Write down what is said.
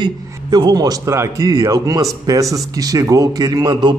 Eu vou mostrar aqui algumas peças que chegou, que ele mandou.